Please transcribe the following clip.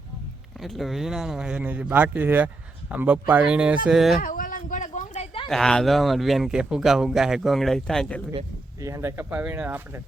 એટલે વીણાનો છે ને જે બાકી છે. આમ બપ્પા વીણે છે. હા, તો અમારી બેન કે ફુગા ફુગા હે, ગોંગડા થાય ચાલુ છે. એ હંધા કપા વીણે આપણે.